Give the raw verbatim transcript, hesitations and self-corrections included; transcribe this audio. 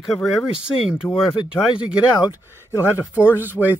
Cover every seam to where if it tries to get out, it'll have to force its way.